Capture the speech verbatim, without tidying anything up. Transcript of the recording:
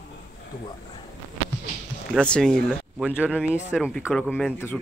Tutto qua. Grazie mille. Buongiorno mister, un piccolo commento sul